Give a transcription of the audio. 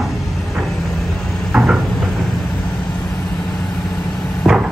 (no speech)